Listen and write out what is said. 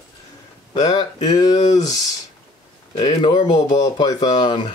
That is a normal ball python.